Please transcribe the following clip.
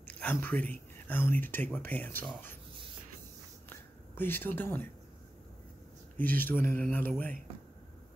I'm pretty. I don't need to take my pants off. But you're still doing it. You're just doing it another way.